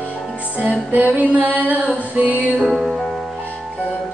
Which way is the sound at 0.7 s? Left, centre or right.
Right.